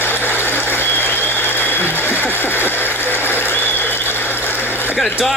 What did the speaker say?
I got a dog.